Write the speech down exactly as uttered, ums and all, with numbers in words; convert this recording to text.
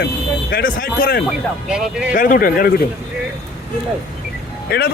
গাড়িটা সাইড করেন, গাড়ি দুটেন, গাড়ি দুটেন। এটা।